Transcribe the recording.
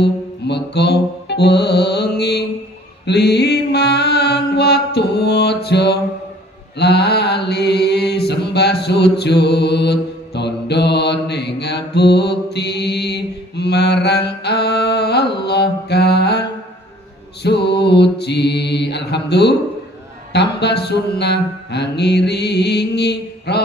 Meko wengi limang waktu aja lali sembah sujud tandane ngabukti marang Allah kang suci. Alhamdulillah tambah sunnah ngiringi.